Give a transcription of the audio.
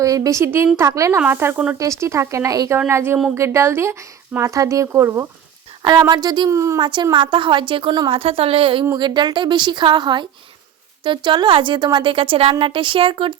বেশি দিন থাকলে না মাথার কোনো টেস্টই থাকে না, এই কারণে আজকে মুগের ডাল দিয়ে মাথা দিয়ে করব। আর আমার যদি মাছের মাথা হয়, যে কোনো মাথা, তাহলে ওই মুগের ডালটাই বেশি খাওয়া হয়। তো চলো আজকে তোমাদের কাছে রান্নাটা শেয়ার করছি।